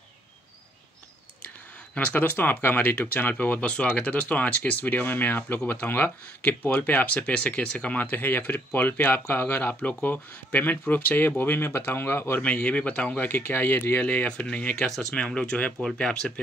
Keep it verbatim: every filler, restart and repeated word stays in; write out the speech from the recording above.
नमस्कार दोस्तों, आपका हमारे यूट्यूब चैनल पे बहुत बहुत स्वागत है। दोस्तों आज के इस वीडियो में मैं आप लोग को बताऊंगा कि पोल पे आपसे पैसे कैसे कमाते हैं, या फिर पोल पे आपका अगर आप लोग को पेमेंट प्रूफ चाहिए वो भी मैं बताऊंगा, और मैं ये भी बताऊंगा कि क्या ये रियल है या फिर नहीं है, क्या सच में हम लोग जो है पोल पे आपसे।